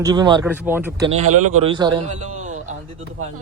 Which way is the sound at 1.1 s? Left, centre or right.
Right.